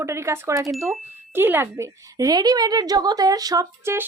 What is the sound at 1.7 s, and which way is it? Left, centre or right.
A woman's voice, right.